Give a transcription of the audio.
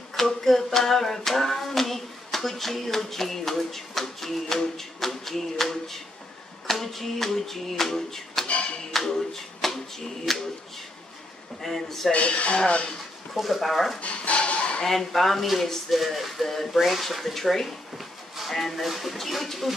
Kookaburra Barmy, Coogee, Uji, Uj, Uji, Uj, Uji, Uj, Coogee, Uji, Uj, Uji, Uj, Uji, Uj. And so Kookaburra, and Barmy is the branch of the tree, and the Coogee, Uji,